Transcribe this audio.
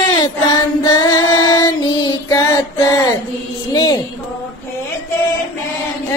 तंद नी कतदी। कोठे ते मैं।